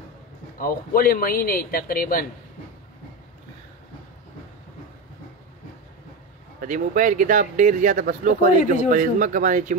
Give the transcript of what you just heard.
او ښکلې مینه تقریبا. په دې موبایل کې دا ډېر زیاته په سلو خورېږي، خو په دې ځمکه باندې چې.